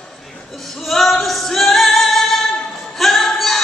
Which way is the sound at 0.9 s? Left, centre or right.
Centre.